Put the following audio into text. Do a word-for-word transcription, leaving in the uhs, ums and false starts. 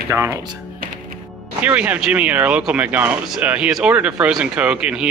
McDonald's. Here we have Jimmy at our local McDonald's. Uh, he has ordered a frozen Coke and he